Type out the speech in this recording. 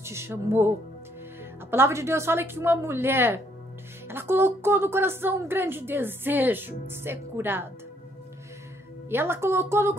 Te chamou. A palavra de Deus fala que uma mulher, ela colocou no coração um grande desejo de ser curada. E ela colocou no